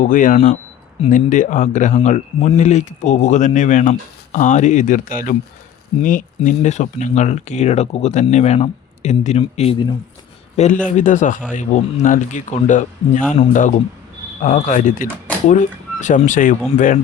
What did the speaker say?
പോവുകയാണ്. നിന്റെ ആഗ്രഹങ്ങൾ മുന്നിലേക്ക് പോവുക തന്നെ വേണം. ആര് എതിർത്താലും നീ നിന്റെ സ്വപ്നങ്ങൾ കീഴടക്കുക തന്നെ വേണം. എന്തിനും ഏതിനും എല്ലാവിധ സഹായവും നൽകിക്കൊണ്ട് ഞാനുണ്ടാകും. ആ കാര്യത്തിൽ ഒരു സംശയവും വേണ്ട.